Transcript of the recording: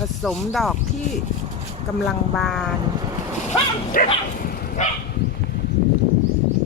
ผสมดอกที่ กำลังบาน